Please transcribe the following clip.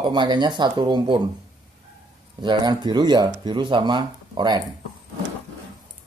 Pemakaiannya satu rumpun. Misalkan biru ya biru sama oranye.